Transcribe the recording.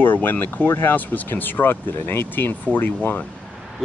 When the courthouse was constructed in 1841.